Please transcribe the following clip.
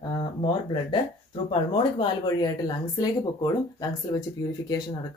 More blood through pulmonic valve വഴിയായിട്ട് ലങ്സിലേക്ക് പൊക്കോളും. ലങ്സിൽ വെച്ച് പ്യൂരിഫിക്കേഷൻ നടക്കും.